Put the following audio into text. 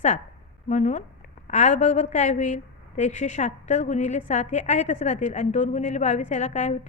7. म्हणून आर बरोबर काय होईल? तर 176 गुणिले 7 हे आहे तसं राहतील आणि 2 गुणिले 22 याला काय होतील?